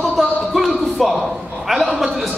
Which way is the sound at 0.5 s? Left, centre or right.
Centre.